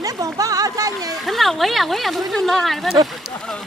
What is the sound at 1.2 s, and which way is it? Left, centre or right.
Speech, centre.